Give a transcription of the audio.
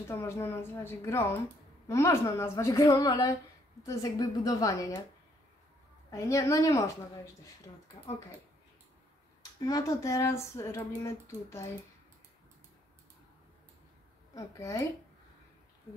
To można nazwać grą. No można nazwać grą, ale to jest jakby budowanie, nie? Ale nie, no nie można wejść do środka. Okej. No to teraz robimy tutaj. Okej.